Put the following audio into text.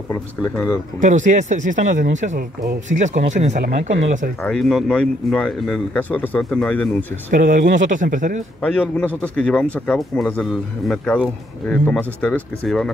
Por la Fiscalía General de la República. Pero sí están las denuncias o sí las conocen en Salamanca o no las hay. Ahí no hay, en el caso del restaurante no hay denuncias. ¿Pero de algunos otros empresarios? Hay algunas otras que llevamos a cabo, como las del mercado Tomás Esteves, que se llevaron a